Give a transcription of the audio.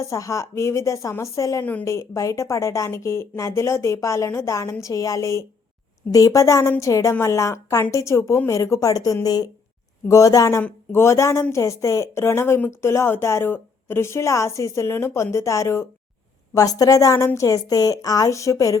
సహా వివిధ సమస్యల నుండి బయటపడటానికి నదిలో దీపాలను దానం చేయాలి. దీపదానం చేయడం వల్ల కంటి చూపు మెరుగుపడుతుంది. గోదానం. గోదానం చేస్తే రుణ విముక్తులు అవుతారు. ఋషుల ఆశీస్సులను పొందుతారు. వస్త్రదానం చేస్తే ఆయుష్ పెరుగుతుంది.